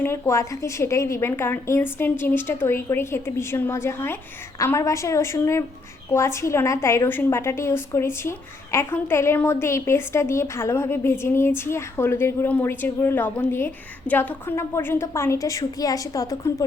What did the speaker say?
কোয়া থাকে সেটাই দিবেন, কারণ ইনস্ট্যান্ট জিনিসটা তৈরি করে খেতে ভীষণ মজা হয়। আমার বাসায় রসুনের কোয়া ছিল না, তাই রসুন বাটাটি ইউজ করেছি। এখন তেলের মধ্যে এই পেস্টটা দিয়ে ভালোভাবে ভেজে নিয়েছি, হলুদের গুঁড়ো, মরিচের গুঁড়ো, লবণ দিয়ে। যতক্ষণ না পর্যন্ত পানিটা শুকিয়ে আসে ততক্ষণ।